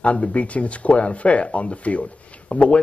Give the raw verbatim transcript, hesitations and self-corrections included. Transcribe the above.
and be beaten square and fair on the field. But when